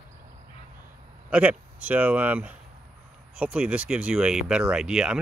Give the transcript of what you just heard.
Okay, so hopefully this gives you a better idea. I'm